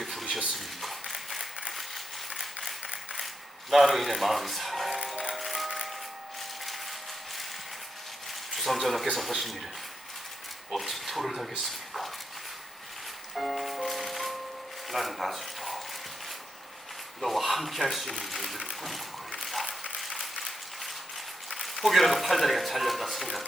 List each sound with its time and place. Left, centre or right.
0.0 s a sound: centre
2.3 s mechanisms: centre
2.8 s a sound: right
3.7 s speech: centre
5.3 s music: centre
8.5 s speech: centre
10.8 s speech: centre
13.3 s music: centre
14.8 s a sound: centre
17.2 s speech: centre
19.4 s a sound: centre
20.0 s applause: centre
21.5 s speech: centre